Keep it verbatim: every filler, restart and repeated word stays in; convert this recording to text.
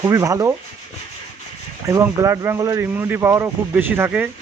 খুবই ভালো এবং ব্ল্যাক বেঙ্গলের ইমিউনিটি পাওয়ারও খুব বেশি থাকে।